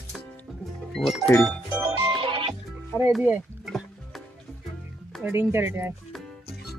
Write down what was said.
ও তেরি। আরে এদিকে ডেঞ্জার এটা।